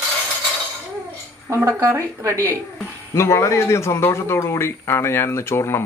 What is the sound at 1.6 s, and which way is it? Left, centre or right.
Speech, right.